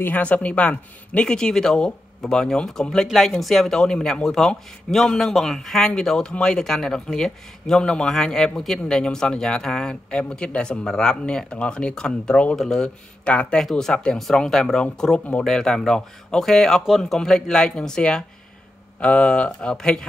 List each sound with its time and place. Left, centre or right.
0.0 s speech: left
13.6 s speech: centre